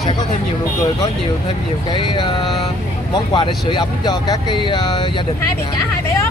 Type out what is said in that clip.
Sẽ có thêm nhiều nụ cười, có thêm nhiều cái món quà để sưởi ấm cho các cái gia đình. Hai bị chả hai bị.